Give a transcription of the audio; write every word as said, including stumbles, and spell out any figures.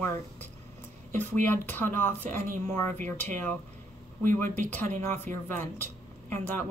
Work. If we had cut off any more of your tail, we would be cutting off your vent, and that.